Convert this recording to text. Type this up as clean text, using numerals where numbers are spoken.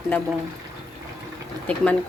Labong. Tikman ko.